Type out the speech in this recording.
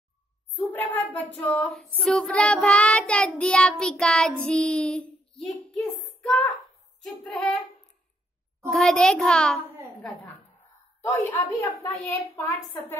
सुप्रभात बच्चों। सुप्रभात अध्यापिका जी। ये किसका चित्र है? गधे का। गधा। तो अभी अपना ये पाठ 17।